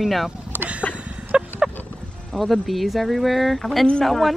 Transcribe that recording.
We know. All the bees everywhere and no one